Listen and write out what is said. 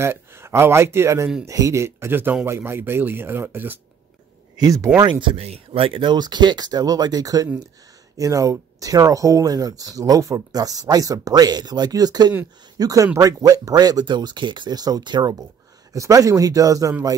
I liked it. I didn't hate it. I just don't like Mike Bailey. He's boring to me. Like those kicks that look like they couldn't, you know, tear a hole in a loaf of a slice of bread. Like you couldn't break wet bread with those kicks. They're so terrible. Especially when he does them like